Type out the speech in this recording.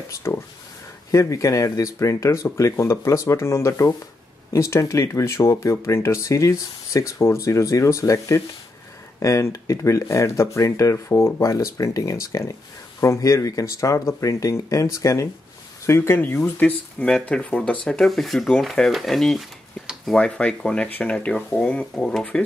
Store. Here we can add this printer, so click on the plus button on the top. Instantly it will show up your printer series 6400, select it, and it will add the printer for wireless printing and scanning. From here we can start the printing and scanning. So you can use this method for the setup if you don't have any Wi-Fi connection at your home or office.